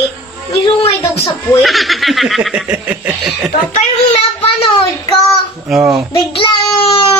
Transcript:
May sungay daw sa puwet. Papa, yung napanood ko, Oh. biglang.